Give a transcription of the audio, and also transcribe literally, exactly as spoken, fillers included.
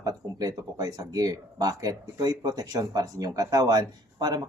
Dapat kumpleto po kayo sa gear. Bakit? Ito ay protection para sa inyong katawan para.